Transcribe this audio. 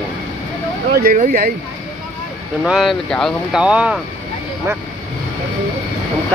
Nó gì nữa vậy? Tôi nói chợ không có mắc. Không.